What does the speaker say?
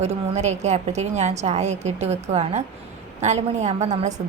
ഒരു 3:30 ആയപ്പോഴത്തേക്കും ഞാൻ ചായയൊക്കെ ഇട്ട് വെക്കുവാണ്. 4 മണിയാകുമ്പോൾ നമ്മൾ.